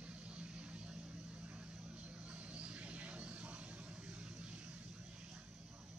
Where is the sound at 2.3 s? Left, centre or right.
Right.